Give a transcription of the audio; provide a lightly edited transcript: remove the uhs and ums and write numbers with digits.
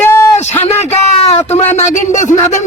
সানাকা, তোমরা নাগিন ড্যান্স না।